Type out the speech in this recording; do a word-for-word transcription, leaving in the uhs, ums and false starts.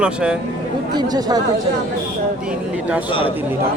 আসে? তিনশো সাড়ে তিনশো। তিন লিটার সাড়ে তিন লিটার।